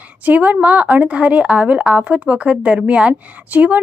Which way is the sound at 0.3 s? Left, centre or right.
Right.